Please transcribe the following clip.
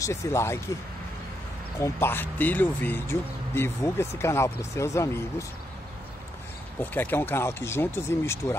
Deixa esse like, compartilha o vídeo, divulga esse canal para os seus amigos, porque aqui é um canal que juntos e misturados.